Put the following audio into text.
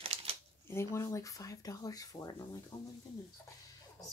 And they wanted like $5 for it. And I'm like, oh my goodness.